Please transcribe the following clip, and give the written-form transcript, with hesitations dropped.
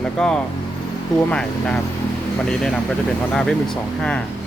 แล้วก็ ตัวใหม่นะครับ วันนี้แนะนำก็จะเป็น Honda Wave 125